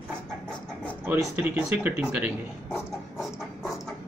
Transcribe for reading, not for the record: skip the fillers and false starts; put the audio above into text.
और इस तरीके से कटिंग करेंगे।